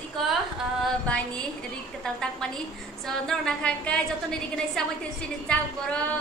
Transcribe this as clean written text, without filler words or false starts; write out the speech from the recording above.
Iko baini ri kwtal takmani. So norok nangkha khe jotoni rignai chamai chini chak borok.